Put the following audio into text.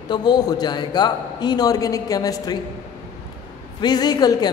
तो वो हो जाएगा inorganic chemistry. Physical.